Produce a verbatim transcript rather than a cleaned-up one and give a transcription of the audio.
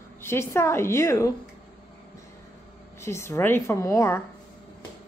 She saw you. She's ready for more.